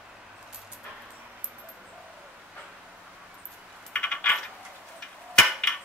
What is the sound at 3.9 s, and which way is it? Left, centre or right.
Coin, left.